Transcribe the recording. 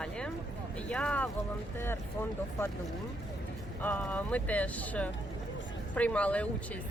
Я волонтер фонду ФАДУ. Ми теж приймали участь.